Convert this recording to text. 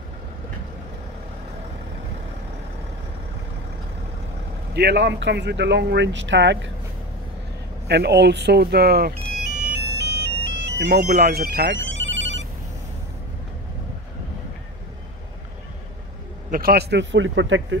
The alarm comes with the long range tag and also the immobilizer tag. The car is still fully protected.